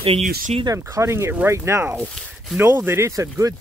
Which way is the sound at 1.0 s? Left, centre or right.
Right.